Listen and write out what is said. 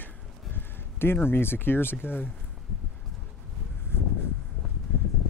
Dinner music years ago.